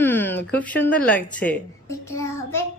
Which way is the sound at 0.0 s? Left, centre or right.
Centre.